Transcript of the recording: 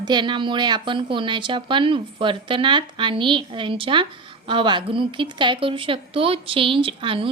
अध्ययनामुळे आपण कोणाच्या पण वर्तनात आणि त्यांच्या वागणुकीत काय करू शकतो? चेंज आणू.